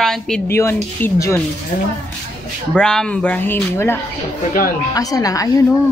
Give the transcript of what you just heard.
Brown pigeon, pigeon. Ano? Bram, Brahimi. Wala. African. Asa na? Ayun oh.